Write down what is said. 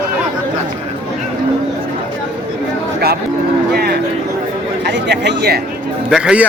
খালি দেখাইয়া। দেখাইয়া।